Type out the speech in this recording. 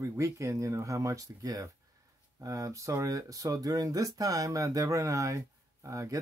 Weekend, you know, how much to give. So during this time, Deborah and I get